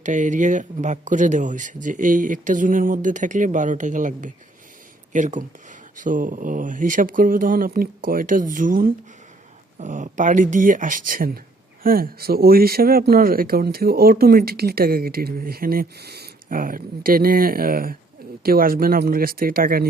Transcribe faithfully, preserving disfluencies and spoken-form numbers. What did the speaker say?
একটা এরিয়া ভাগ করে দেওয়া হয়েছে যে এই একটা জোনের মধ্যে থাকলে বারো টাকা লাগবে, এরকম। সো হিসাব করবে তখন আপনি কয়টা জোন পাড়ি দিয়ে আসছেন, হ্যাঁ। সো ওই হিসাবে আপনার অ্যাকাউন্ট থেকে অটোমেটিকলি টাকা কেটে নেবে। এখানে টেনে কেউ আসবে না আপনার কাছ থেকে টাকা নিতে।